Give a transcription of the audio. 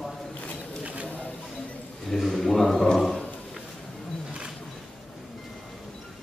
இது என்னுடைய மூணாவது படம்.